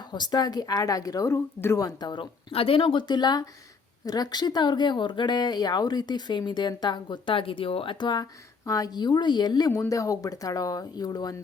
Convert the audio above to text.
ಹೊಸದಾಗಿ ಆ್ಯಡ್ ಆಗಿರೋರು ಧ್ರುವಂತ್ ಅವರು. ಅದೇನೋ ಗೊತ್ತಿಲ್ಲ, ರಕ್ಷಿತಾ ಅವ್ರಿಗೆ ಹೊರಗಡೆ ಯಾವ ರೀತಿ ಫೇಮ್ ಇದೆ ಅಂತ ಗೊತ್ತಾಗಿದೆಯೋ ಅಥವಾ ಇವಳು ಎಲ್ಲಿ ಮುಂದೆ ಹೋಗ್ಬಿಡ್ತಾಳೋ, ಇವಳು ಒಂದು.